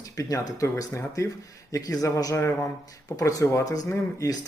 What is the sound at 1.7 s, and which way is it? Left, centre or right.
A man's voice, left.